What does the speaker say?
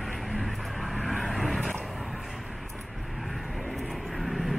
(no speech)